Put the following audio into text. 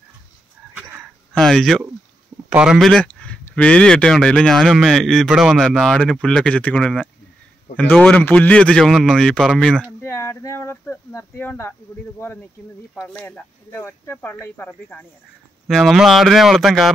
അയ്യോ, പറമ്പില് വേലി കെട്ടിയോണ്ടേ. ഇല്ല, ഞാനും അമ്മ ഇവിടെ വന്നായിരുന്നു ആടിന് പുല്ലൊക്കെ ചെത്തിക്കൊണ്ടിരുന്നത്. എന്തോരം പുല്ല് ചെത്തി ചുമന്നിട്ടുണ്ടോ ഈ പറമ്പിന്ന്. എന്റെ ആടിനെ വളർത്ത് നിർത്തിയോണ്ടാ ഇവിടെ ഇതുപോലെ നിൽക്കുന്നത്. ഈ പള്ളയല്ല, ഇവിടെ ഒറ്റ പള്ള ഈ പറമ്പിൽ കാണിയല്ല. ഞാൻ നമ്മൾ ആടിനെ വളർത്താൻ കാരണം.